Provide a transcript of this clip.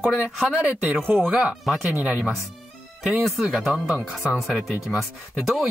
これね、離れている方が負けになります。点数がどんどん加算されていきます。で、どうい